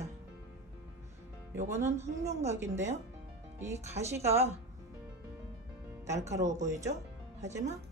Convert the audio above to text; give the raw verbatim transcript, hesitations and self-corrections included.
요거는 흑룡각인데요. 이 가시가 날카로워 보이죠? 하지만